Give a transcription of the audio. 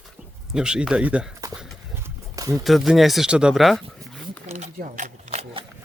Już idę, idę. I ta dynia jest jeszcze dobra? Nic nie widziałem, żeby to było.